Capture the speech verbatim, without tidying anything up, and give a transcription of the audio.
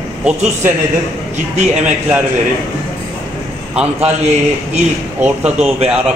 otuz senedir ciddi emekler verip Antalya'yı ilk Orta Doğu ve Arap